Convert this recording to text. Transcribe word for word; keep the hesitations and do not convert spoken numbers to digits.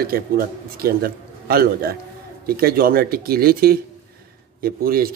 के पूरा इसके अंदर हल हो जाए। ठीक है, जो हमने टिक्की ली थी ये पूरी।